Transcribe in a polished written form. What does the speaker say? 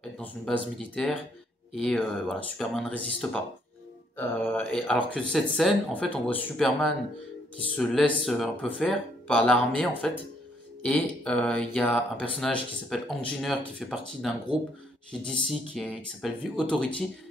Être dans une base militaire et voilà, Superman ne résiste pas. Et alors que cette scène, en fait, on voit Superman qui se laisse un peu faire par l'armée, en fait. Et il y a un personnage qui s'appelle Engineer qui fait partie d'un groupe chez DC qui s'appelle The Authority.